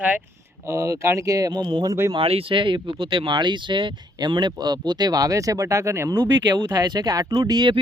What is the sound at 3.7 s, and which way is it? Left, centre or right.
Speech, right.